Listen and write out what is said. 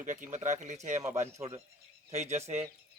રૂપિયા કિંમત રાખેલી છે, એમાં બાંધછોડ થઈ જશે.